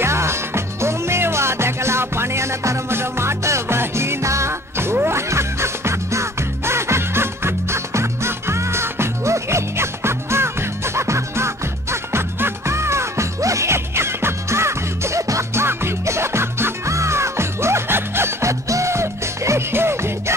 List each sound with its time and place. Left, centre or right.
0.0 s music: right